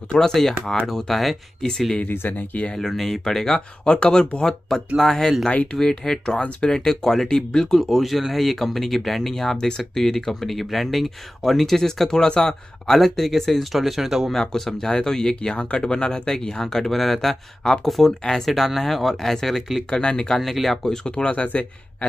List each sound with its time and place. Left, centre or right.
0.2 s speech: centre
2.2 s speech: left
2.8 s speech: centre
7.8 s speech: centre
14.3 s speech: centre
19.9 s speech: left
20.3 s speech: centre
20.9 s speech: left